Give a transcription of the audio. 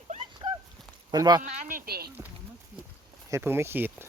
แม่นบ่ มานี่ติ เห็ดผึ้งไม้ขีด